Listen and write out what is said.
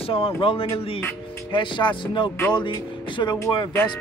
So I'm rolling a leaf. Headshots and no goalie. Shoulda wore a vest.